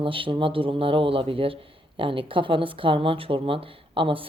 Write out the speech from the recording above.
Anlaşılma durumları olabilir. Yani kafanız karman çorman ama.